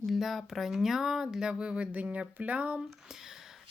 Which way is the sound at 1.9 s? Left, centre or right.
Right.